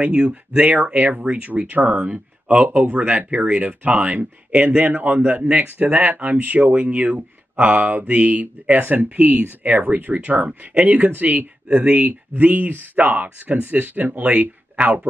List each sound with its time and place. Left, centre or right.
0.0 s speech: right
2.0 s speech: right